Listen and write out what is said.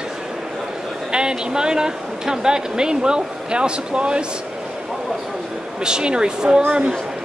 And Emona, we come back, Meanwell, power supplies, Machinery Forum.